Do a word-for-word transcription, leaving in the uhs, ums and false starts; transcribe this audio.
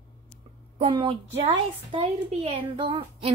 Como ya está hirviendo,